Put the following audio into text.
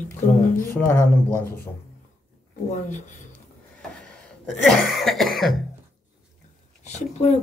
그러면 순환하는 무한소수. 무한소수. 10분의.